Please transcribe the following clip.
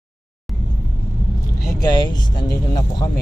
Hey guys, nandito na po kami.